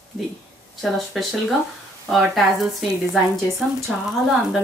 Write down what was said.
ఇది చాలా స్పెషల్గా టాజల్స్ని డిజైన్ చేసాం. చాలా అందంగా.